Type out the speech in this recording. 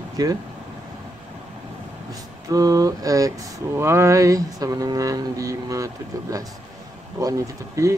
3. Lepas tu XY sama dengan 5 17. Bawa ni ke tepi.